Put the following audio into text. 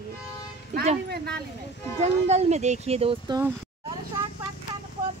जंगल में देखिए दोस्तों।